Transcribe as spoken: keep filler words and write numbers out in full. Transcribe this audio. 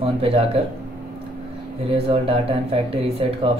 Phone पे जाकर erase all data and factory reset का।